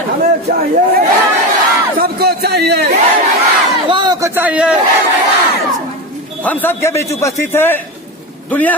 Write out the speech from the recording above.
हमें चाहिए, सबको चाहिए, युवाओं को चाहिए। हम सब के बीच उपस्थित है दुनिया।